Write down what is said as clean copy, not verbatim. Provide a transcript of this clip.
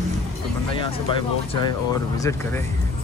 तो बंदा यहाँ से बाई वॉक जाए और विज़िट करे।